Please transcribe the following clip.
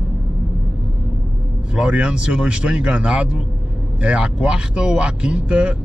Floriano, se eu não estou enganado, é a quarta ou a quinta